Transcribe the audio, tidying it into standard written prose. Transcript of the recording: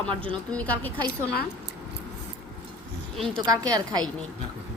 আমার জন্য। তুমি কালকে খাইছো না? আমি তো কালকে আর খাইনি।